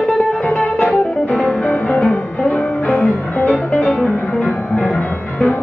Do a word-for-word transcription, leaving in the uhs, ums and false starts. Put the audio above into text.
(no speech)